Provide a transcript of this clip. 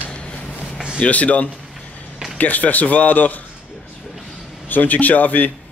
Hier is hij dan. Kerstverse vader. Zoontje Xavi.